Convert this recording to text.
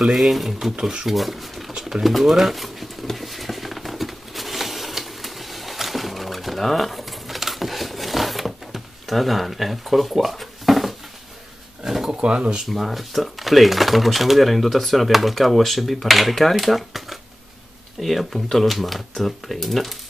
Plane in tutto il suo splendore. Voilà. Tadan, eccolo qua. Ecco qua lo Smart Plane. Come possiamo vedere, in dotazione abbiamo il cavo USB per la ricarica e appunto lo Smart Plane.